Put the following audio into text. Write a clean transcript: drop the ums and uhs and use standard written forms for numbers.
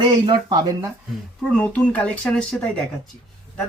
এই লট পাবেন না, পুরো নতুন কালেকশন এসছে তাই দেখাচ্ছি। দাদা।